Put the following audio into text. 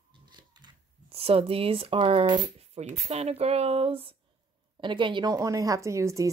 So these are for you planner girls. And again, you don't want to have to use these.